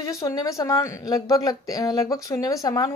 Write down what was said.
जो सुनने में समान लगभग लगते, लगभग सुनने में समान।